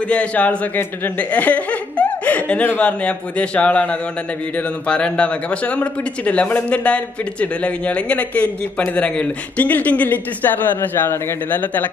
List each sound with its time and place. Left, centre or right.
0.1 s speech: centre